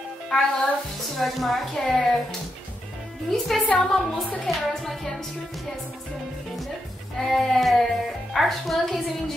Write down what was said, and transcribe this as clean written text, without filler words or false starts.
I Love to Admire, que é em especial uma música que é Where's My Chemistry, que essa música é muito linda. Arctic Monkeys eu indico.